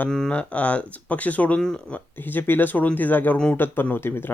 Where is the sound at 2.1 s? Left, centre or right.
Left.